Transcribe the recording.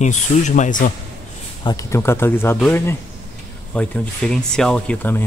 Sujo, mas ó, aqui tem um catalisador, né? Ó, e tem um diferencial aqui também.